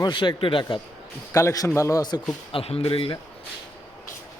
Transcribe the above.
সমস্যা একটু ডাকাত। কালেকশন ভালো আছে খুব, আলহামদুলিল্লাহ।